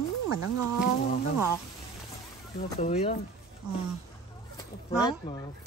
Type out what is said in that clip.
Mà nó ngon, nó ngọt. Nó tươi á. Ừ. Nó fresh mà.